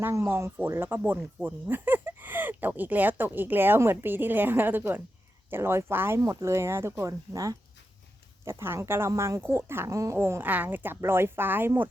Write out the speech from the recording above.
นั่งมองฝนแล้วก็บ่นฝน ตกอีกแล้วตกอีกแล้วเหมือนปีที่แล้วนะทุกคน จะลอยฟ้าให้หมดเลยนะทุกคนนะ กระถางกระมังคุถังโอ่งอ่างจับลอยฟ้าให้หมด